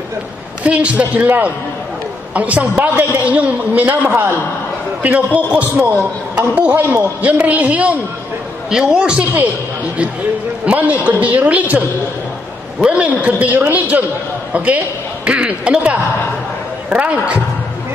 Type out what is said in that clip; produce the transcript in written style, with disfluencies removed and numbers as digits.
Things that you love. Ang isang bagay na inyong minamahal, pinopokus mo ang buhay mo, yun relihiyon. You worship it. Money could be your religion. Women could be your religion. Okay? Ano pa? Rank.